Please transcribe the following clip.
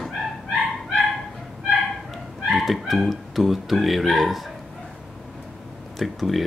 We take two areas. Take two